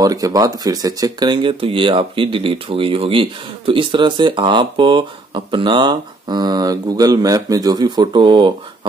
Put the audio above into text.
और के बाद फिर से चेक करेंगे तो ये आपकी डिलीट हो गई होगी। तो इस तरह से आप अपना गूगल मैप में जो भी फोटो।